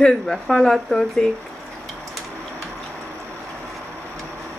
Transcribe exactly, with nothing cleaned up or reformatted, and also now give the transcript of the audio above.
Közben falatozik.